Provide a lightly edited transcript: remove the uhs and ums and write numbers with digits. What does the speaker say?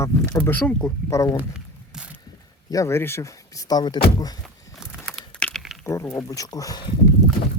Обезшумку поролон я вирішив підставити таку коробочку.